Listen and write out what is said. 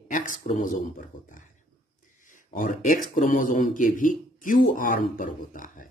X chromosome पर होता है और एक्स क्रोमोसोम के भी क्यू आर्म पर होता है।